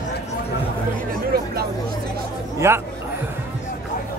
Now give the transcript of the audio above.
Nur noch blau. Ja.